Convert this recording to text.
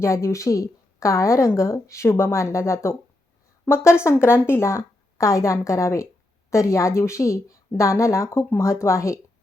या दिवशी काळा रंग शुभ मानला जातो. मकर संक्रांतीला काय दान करावे? तर या दिवशी दानाला खूप महत्त्व आहे.